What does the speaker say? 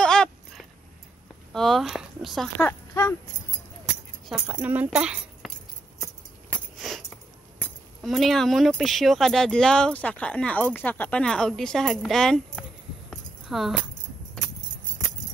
Up. Oh, saka, come. Saka naman ta. Amo ni amon opisyo kada adlaw, saka naog, saka panaog di sa hagdan. Ha.